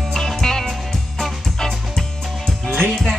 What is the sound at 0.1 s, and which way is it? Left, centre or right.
Music, centre.